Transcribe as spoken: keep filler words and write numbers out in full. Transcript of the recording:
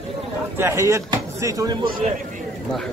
تحية الزيتوني مرجاني.